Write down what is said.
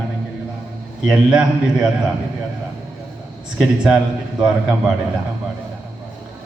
എല്ലാം ബിദ്അത്താണ്. നിസ്കരിച്ചാൽ ദ്വാരക്കാൻ പാടില്ല.